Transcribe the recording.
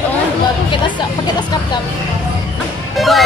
Kita sa kapkap.